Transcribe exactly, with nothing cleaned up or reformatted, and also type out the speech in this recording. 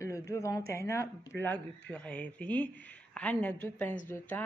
Le devant تاعنا ب la guipure هذه. عندنا deux pinces de teint.